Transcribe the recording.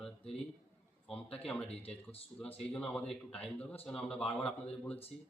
আপনাদেরই ফর্মটাকে আমরা ডিজিটাইজ করছি। সুতরাং সেই জন্য আমাদের একটু টাইম দরকার। সেজন্য আমরা বারবার আপনাদের বলেছি।